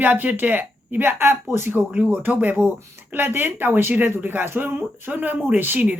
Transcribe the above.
ပြဖြစ်တဲ့နည်းပြအပ်ပိုစီကိုဂလူကိုထုတ်ပယ်ဖို့ကလပ်သင်းတာဝန်ရှိတဲ့သူတွေကဆွေးနွေးမှုတွေရှိနေ။